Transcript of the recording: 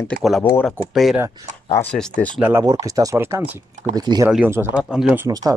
Colabora, coopera, hace la labor que está a su alcance. Que dijera Leonzo hace rato, Leonzo no está.